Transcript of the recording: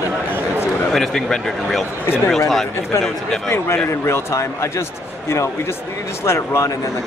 And see what happens. I mean, it's being rendered in real time, even though it's a demo. It's being rendered in real time. I just, you know, you just let it run, and then the